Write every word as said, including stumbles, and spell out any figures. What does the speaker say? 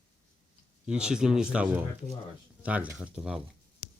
I nic się z nią nie stało. Zahartowałaś. Tak, zahartowała.